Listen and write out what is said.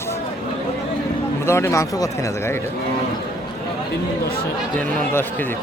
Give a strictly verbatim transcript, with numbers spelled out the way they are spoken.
মোটামুটি মাংস কতখানি আছে গায়ে এটা? তিন মন দশ। তিন মন দশ কেজি।